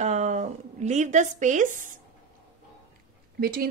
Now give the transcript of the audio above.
Leave the space between.